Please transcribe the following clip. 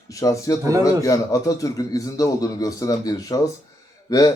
Şahsiyet olarak Helal olsun. yani Atatürk'ün izinde olduğunu gösteren bir şahıs ve